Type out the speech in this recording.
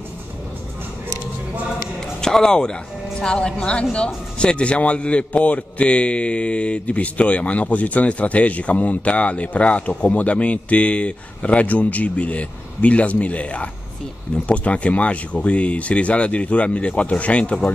Ciao Laura. Ciao Armando. Senti, siamo alle porte di Pistoia, ma in una posizione strategica, Montale, Prato, comodamente raggiungibile, Villa Smilea. Sì. In un posto anche magico, qui si risale addirittura al 1400,